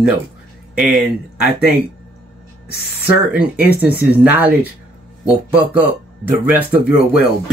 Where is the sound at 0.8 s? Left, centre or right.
Centre.